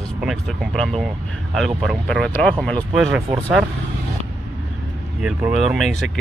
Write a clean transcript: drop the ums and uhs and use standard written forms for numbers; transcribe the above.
Se supone que estoy comprando algo para un perro de trabajo, ¿me los puedes reforzar? Y el proveedor me dice que